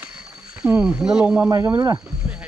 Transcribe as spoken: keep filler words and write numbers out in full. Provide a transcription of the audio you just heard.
อืมแล้วลงมาใหม่ก็ไม่รู้นะ